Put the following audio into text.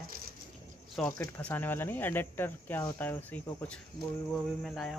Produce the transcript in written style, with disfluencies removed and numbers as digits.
Socket फंसाने वाला नहीं, अडेप्टर क्या होता है उसी को कुछ, वो भी मैं लाया।